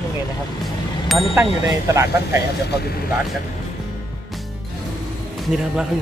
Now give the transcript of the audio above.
ยังไงนะครับ ร้านนี้ตั้งอยู่ในตลาดบ้านไผ่ครับเดี๋ยวเราไปดูร้านกัน นี่นะครับร้านเขาอยู่